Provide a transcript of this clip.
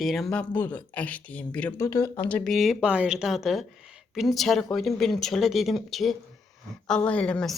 Deyirəm, bax budur, əkdiyim biri budur. Ancaq biri bayırdadır. Birini içəri qoydum, birini çölə dedim ki, Allah eləməsin.